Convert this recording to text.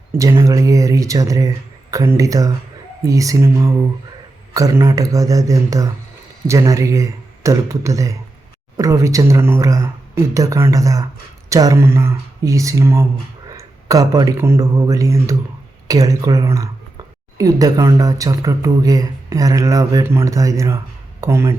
ಜನಗಳಿಗೆ ರೀಚ್ ಆದರೆ ಖಂಡಿತ ಈ ಸಿನಿಮಾವು ಕರ್ನಾಟಕದಾದ್ಯಂತ ಜನರಿಗೆ ತಲುಪುತ್ತದೆ. ರವಿಚಂದ್ರನ್ ಅವರ ಯುದ್ಧಕಾಂಡದ ಚಾರ್ಮನ್ನು ಈ ಸಿನಿಮಾವು ಕಾಪಾಡಿಕೊಂಡು ಹೋಗಲಿ ಎಂದು ಕೇಳಿಕೊಳ್ಳೋಣ. ಯುದ್ಧಕಾಂಡ ಚಾಪ್ಟರ್ 2ಗೆ ಯಾರೆಲ್ಲ ವೇಟ್ ಮಾಡ್ತಾ ಇದ್ದೀರಾ, ಕಾಮೆಂಟ್.